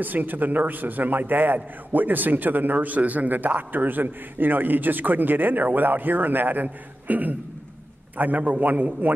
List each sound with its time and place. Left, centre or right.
0.0 s a man's voice: right